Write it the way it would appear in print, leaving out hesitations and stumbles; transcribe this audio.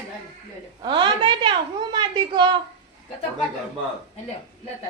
હા બેટા, હું માં દીકો.